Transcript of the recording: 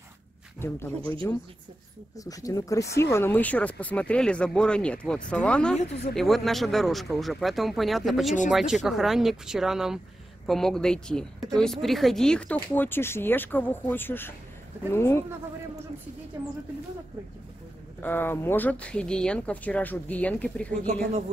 Идем там обойдем. Слушайте, ну красиво, но мы еще раз посмотрели, забора нет. Вот саванна и вот наша дорожка уже. Поэтому понятно, почему мальчик-охранник вчера нам помог дойти. То есть приходи, кто хочешь, ешь кого хочешь. Так ну, условно говоря, можем сидеть, а может и львенок пройти какой-нибудь. Может, и Гиенка. Вчера же вот Гиенки приходили.